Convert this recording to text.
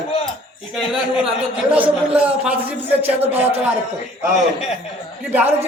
ఇక్కడ ఎలా అందరు. కైలాసపూర్లో పాత జీపులు తెచ్చి అందరు పదార్థాలు ఆరుస్తారు. ఈ బ్యాలెన్స్.